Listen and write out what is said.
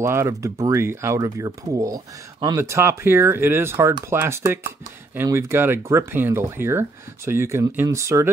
Lot of debris out of your pool. On the top here, it is hard plastic, and we've got a grip handle here, so you can insert